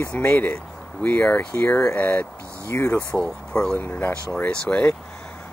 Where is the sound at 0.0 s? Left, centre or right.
Left.